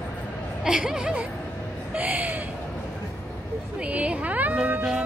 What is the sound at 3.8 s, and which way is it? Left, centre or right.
Music, centre.